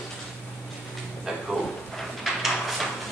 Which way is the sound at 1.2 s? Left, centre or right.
Centre.